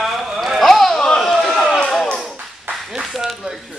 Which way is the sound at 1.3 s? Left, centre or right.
Centre.